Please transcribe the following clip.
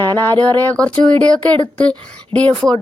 ഞാൻ ആരും അറിയാൻ കുറച്ച് വീഡിയോ ഒക്കെ എടുത്ത് ഫോട്ടോ.